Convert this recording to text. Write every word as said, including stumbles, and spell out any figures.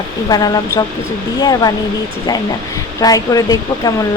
চাটনি বানালাম, সব কিছু দিয়ে আর বানিয়ে দিয়েছি। জানি না, ট্রাই করে দেখবো কেমন।